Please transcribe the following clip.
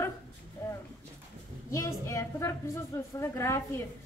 В которых присутствуют фотографии.